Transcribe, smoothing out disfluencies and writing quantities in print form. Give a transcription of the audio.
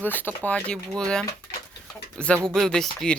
В листопаді буде. Загубив десь пір'я.